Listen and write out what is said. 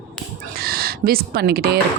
Whisk பண்ணிக்கிட்டே இருக்கணும்.